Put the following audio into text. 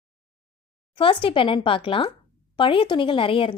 First tip என்னன்னு பார்க்கலாம். பழைய துணிகள் நிறைய.